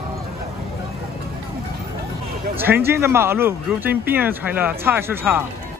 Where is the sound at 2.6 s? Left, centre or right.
Centre.